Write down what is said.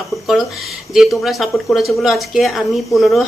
support করো, যে তোমরা সাপোর্ট করেছো বলে আজকে আমি 15